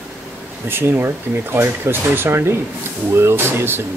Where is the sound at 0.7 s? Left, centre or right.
Right.